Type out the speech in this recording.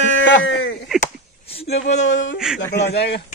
लो बोलो बोलो, लफड़ा हो जाएगा।